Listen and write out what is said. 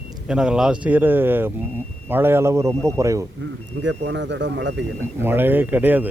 எனக்கு last year மழை அளவு ரொம்ப குறைவு. இங்கே போன தடவை மழை பெய்யலை. மழையே கிடையாது.